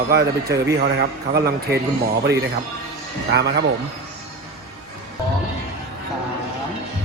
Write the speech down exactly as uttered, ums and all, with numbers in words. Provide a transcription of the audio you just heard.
เราก็จะไปเจอพี่เขานะครับ เขากำลัง train คุณหมอพอดีนะครับ ตามมาครับผม สาม